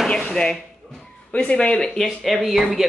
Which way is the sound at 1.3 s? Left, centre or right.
Left.